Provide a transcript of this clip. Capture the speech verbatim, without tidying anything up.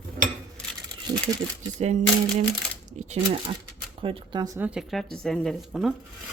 Şunu şöyle düzenleyelim. İçine koyduktan sonra tekrar düzenleriz bunu.